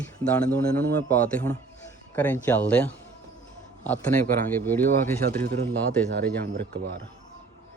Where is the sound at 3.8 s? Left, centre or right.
Centre.